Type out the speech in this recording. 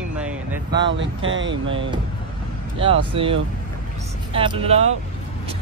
Man, they finally came, man. Y'all see them snapping it out.